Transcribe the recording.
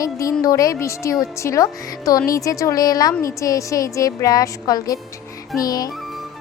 দিন ধরে বৃষ্টি হচ্ছিল, তো নিচে চলে এলাম। নিচে এসে এই যে ব্রাশ কলগেট নিয়ে।